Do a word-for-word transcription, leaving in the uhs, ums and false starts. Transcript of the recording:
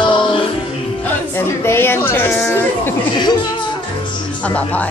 And they enter. I'm up high.